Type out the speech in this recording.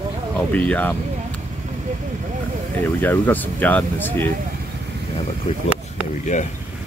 I'll be, here we go. We've got some gardeners here. Have a quick look. Here we go.